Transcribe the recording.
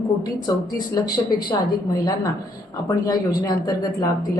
कोटी 34 लक्षपेक्षा अधिक महिलांना आपण या योजनेअंतर्गत लाभ दिला.